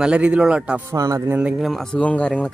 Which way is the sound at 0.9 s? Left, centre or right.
Right.